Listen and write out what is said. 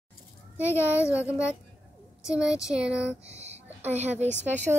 Hey guys, welcome back to my channel. I have a special